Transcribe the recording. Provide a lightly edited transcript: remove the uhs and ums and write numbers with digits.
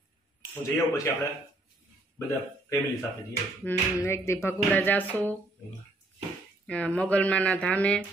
હું જઈ આવું, પછી આપણે બધા ફેમિલી સાથે જઈએ. એક દી ભગુડા જાશું મોગલમાના ધામે.